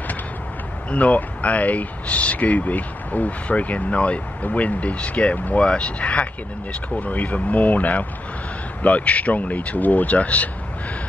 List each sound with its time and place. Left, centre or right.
0.8 s speech: left